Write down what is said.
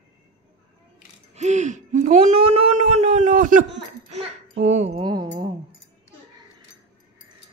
No, no, no, no, no, no, no. Oh, oh, oh.